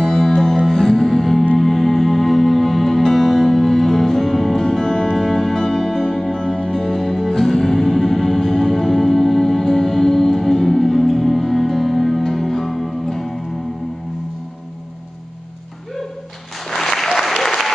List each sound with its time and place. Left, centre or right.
0.0 s music: centre
16.6 s applause: centre